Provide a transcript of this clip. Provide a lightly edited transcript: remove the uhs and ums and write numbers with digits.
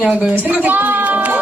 약을 생각했던.